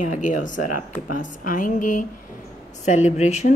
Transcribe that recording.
आगे अवसर आपके पास आएंगे। सेलिब्रेशन।